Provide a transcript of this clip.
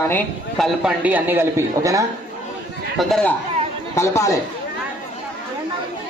కానీ కలపండి, అన్ని కలిపి, ఓకేనా? తొందరగా కలపాలి.